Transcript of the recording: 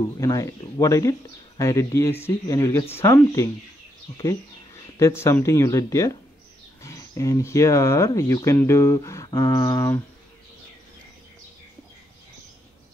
And what I did, I added DSC, and you'll get something. Okay, that's something you let there. And here you can do